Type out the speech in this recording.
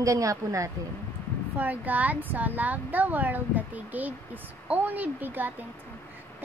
Pakinggan nga po natin. For God so loved the world that He gave His only begotten Son,